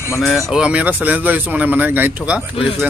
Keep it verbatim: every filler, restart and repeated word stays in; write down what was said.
মানে আৰু আমি এটা চেলেঞ্জ লৈ আহিছোঁ, মানে মানে গাড়ীত থকা। তো সেই।